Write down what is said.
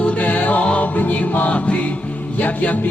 Буде обнімати, як я.